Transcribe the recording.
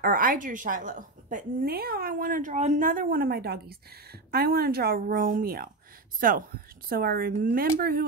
Or I drew Shiloh. But now I want to draw another one of my doggies. I want to draw Romeo. So I remember who